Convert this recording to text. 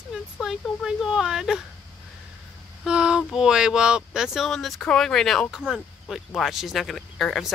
And it's like, oh my god. Oh boy, well, that's the only one that's crowing right now. Oh, come on. Wait, watch, she's not gonna, or I'm sorry.